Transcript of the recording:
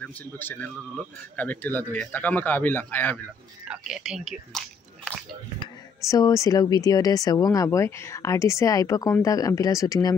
Édémsin bík channel lo nolu kabektíla duye. Takamé kabilang, ayabilang. Okay, thank you. So, silok video dé séwong aboi, artist é aipé komdak émpila shooting nam.